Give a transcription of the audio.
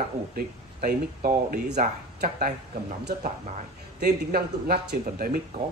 Ổn định, tay mic to, đế dài, chắc tay, cầm nắm rất thoải mái. Thêm tính năng tự ngắt trên phần tay mic có.